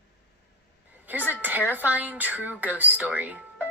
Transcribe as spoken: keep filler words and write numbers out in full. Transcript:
Here's a terrifying true ghost story.